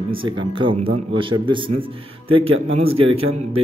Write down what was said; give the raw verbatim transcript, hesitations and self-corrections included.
Instagram kanalımdan ulaşabilirsiniz. Tek yapmanız gereken